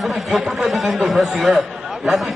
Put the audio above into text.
Getuka Dikinde Hosiya.